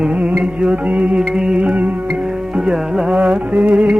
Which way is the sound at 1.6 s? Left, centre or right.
Right.